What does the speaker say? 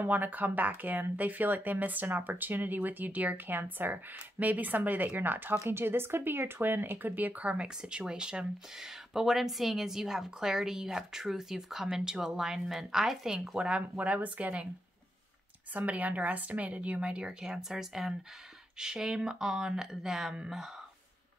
Want to come back in. They feel like they missed an opportunity with you, dear Cancer. Maybe somebody that you're not talking to. This could be your twin. It could be a karmic situation. But what I'm seeing is you have clarity, you have truth, you've come into alignment. I think what I was getting, somebody underestimated you, my dear Cancers, and shame on them.